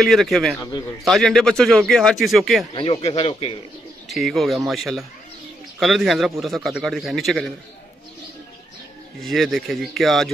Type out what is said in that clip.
लिए रखे हुए हैं? हाँ, बिल्कुल। साजी, अंडे बच्चों से ओके, हर चीज़ से ओके है? हाँ जी, okay sir, okay. ठीक हो गया, माशाल्लाह। कलर दिखाएं जरा, पूरा सा कद काठ दिखाएं, नीचे करें जरा। ये देखे जी, क्या।